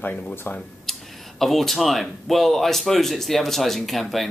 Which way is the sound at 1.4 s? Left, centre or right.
Centre.